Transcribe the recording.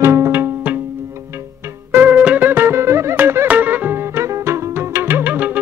(no speech)